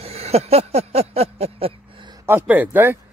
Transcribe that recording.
Aspetta, eh.